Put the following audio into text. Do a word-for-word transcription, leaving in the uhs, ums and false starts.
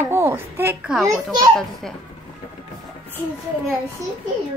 하고 스테이크하고 좀 갖다 주세요. 주세요.